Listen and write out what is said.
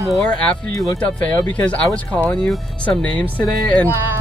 More after you looked up Feo because I was calling you some names today and